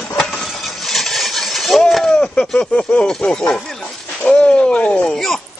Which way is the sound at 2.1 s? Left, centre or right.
Centre.